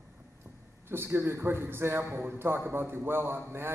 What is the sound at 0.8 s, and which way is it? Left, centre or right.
A man's voice, right.